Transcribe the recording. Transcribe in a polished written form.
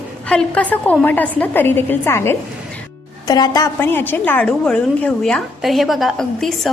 हलकंसं कोमट असलं तरी देखील चालेल. तर आता आपण याचे लाडू वळून घेऊया. तर हे बघा, अगदी.